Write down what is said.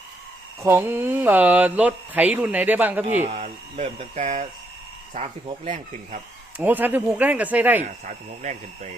ของรถไถรุ่นไหนได้บ้างครับพี่ เริ่มตั้งแต่36แรงขึ้นครับ โอ้36แรงก็ใช้ได้ 36แรงขึ้นไป